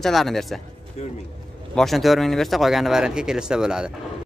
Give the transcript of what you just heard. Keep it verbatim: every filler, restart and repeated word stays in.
Qanchalarni bersa? To'rt ming. Boshini to'rt mingni bersa, qolgani variantga kelishsa bo'ladi.